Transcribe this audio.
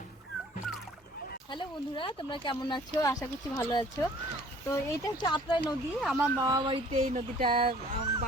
Hello বন্ধুরা, তোমরা কেমন আছো? আশা করছি ভালো আছো। তো এইটা হচ্ছে আত্রাই নদী। আমার বাবা বাড়িতে এই নদীটা।